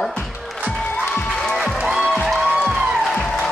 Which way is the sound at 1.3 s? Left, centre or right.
Centre.